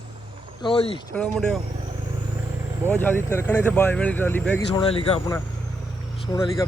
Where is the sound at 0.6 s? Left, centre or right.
Centre.